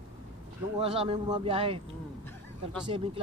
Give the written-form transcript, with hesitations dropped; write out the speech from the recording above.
Nung oras namin bumabiyahe, 37.